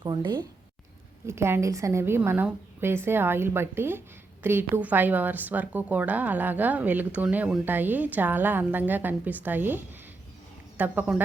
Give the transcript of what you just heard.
ఈ క్యాండిల్స్ అనేవి మనం వేసే ఆయిల్ బట్టి 3 to 5 hours వరకు కూడా అలాగా వెలుగుతూనే ఉంటాయి. చాలా అందంగా కనిపిస్తాయి. తప్పకుండా.